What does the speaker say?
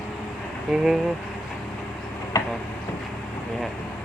นี่ฮะ